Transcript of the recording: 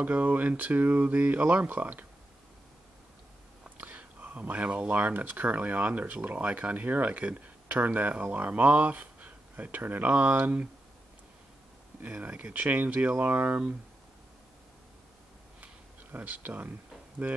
Go into the alarm clock. I have an alarm that's currently on. There's a little icon here. I could turn that alarm off. I turn it on, and I could change the alarm. So that's done there.